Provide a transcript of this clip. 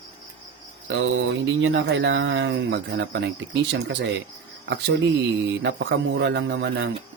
So, hindi nyo na kailangan maghanap pa ng technician kasi actually, napakamura lang naman ng